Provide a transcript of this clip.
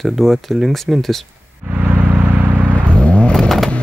Atiduoti linksmintis.